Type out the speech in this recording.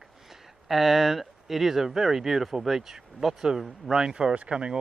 And it is a very beautiful beach, lots of rainforest coming